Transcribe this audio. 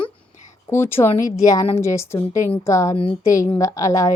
కూర్చొని ధ్యానం చేస్తుంటే ఇంకా అంతే, ఇంకా అలా.